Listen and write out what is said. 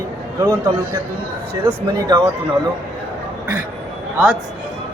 कळवण तालुक्यातून शिरसमणी गावातून आलो. आज.